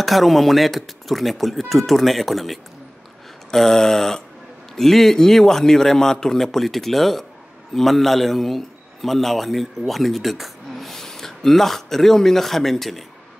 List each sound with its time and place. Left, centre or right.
0.0 s a man's voice: centre
3.5 s a sound: centre
4.7 s a man's voice: centre